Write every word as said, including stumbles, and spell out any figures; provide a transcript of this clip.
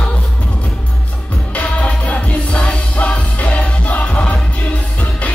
I got these nice spots where my heart used to be.